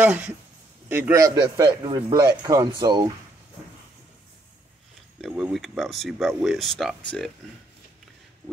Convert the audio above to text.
And grab that factory black console. That way we can about see about where it stops at.